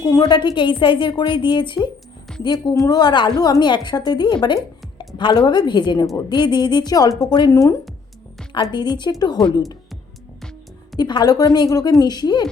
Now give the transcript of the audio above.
কুমড়োটা ঠিক এই সাইজের করেই দিয়েছি। দিয়ে কুমড়ো আর আলু আমি একসাথে দিয়ে এবারে ভালোভাবে ভেজে নেব। দিয়ে দিয়ে দিচ্ছি অল্প করে নুন আর দিয়ে দিচ্ছি একটু হলুদ। দিয়ে ভালো করে আমি এগুলোকে মিশিয়ে।